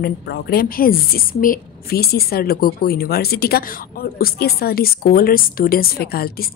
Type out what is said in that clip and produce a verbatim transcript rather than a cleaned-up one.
Programme है, जिसमें V C sir लोगों को यूनिवर्सिटी का और उसके साथ ही scholar, students, faculties.